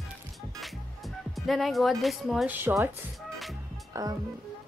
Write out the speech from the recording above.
Then I got this small shorts.